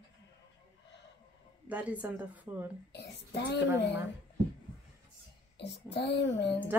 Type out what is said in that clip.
That is on the phone. It's diamond. It's diamond.